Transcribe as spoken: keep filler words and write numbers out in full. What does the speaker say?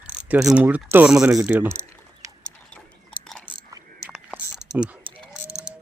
അത്യാവശ്യം മുഴുത്ത ഒരെണ്ണത്തിന് കിട്ടി കേട്ടോ. കണ്ടോ?